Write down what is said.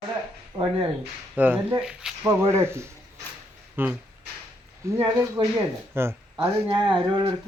വണ്ടി ഇറങ്ങി നെല്ല് ഇപ്പോൾ വീടെത്തി. ഇനി അത് കൊയ്യല്ല. അത് ഞാൻ അരുവെടുത്ത്.